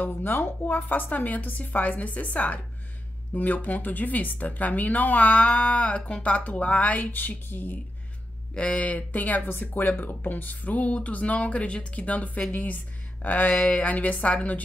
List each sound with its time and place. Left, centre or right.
0.0 s speech: left
8.5 s speech: left
9.8 s speech: left
13.6 s speech: centre
13.8 s speech: left